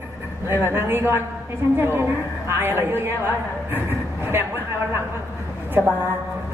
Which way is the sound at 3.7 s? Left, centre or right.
Right.